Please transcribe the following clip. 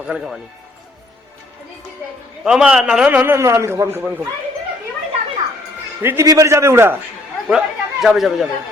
সকালে খাওয়ানি। মা, না না না না না, আমি খাবো, আমি খাবো, আমি খাবো। ঋদ্ধি বিয়ে বাড়ি যাবে, ওরা যাবে যাবে যাবে।